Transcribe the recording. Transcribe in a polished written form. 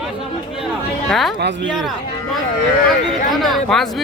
হ্যাঁ, 5।